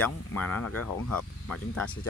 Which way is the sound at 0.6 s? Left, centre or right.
Left.